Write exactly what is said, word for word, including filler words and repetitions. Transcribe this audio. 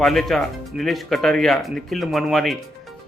Palecha, Nilesh Kataria, Nikhil Manwani.